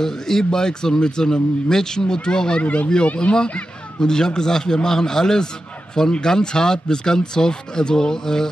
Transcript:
E-Bike, sondern mit so einem Mädchenmotorrad oder wie auch immer. Und ich habe gesagt, wir machen alles von ganz hart bis ganz soft. Also.